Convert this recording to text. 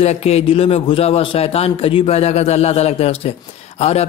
रखे, दिलों में घुसा हुआ शैतान कजी पैदा करता है अल्लाह ताला की तरफ से। और।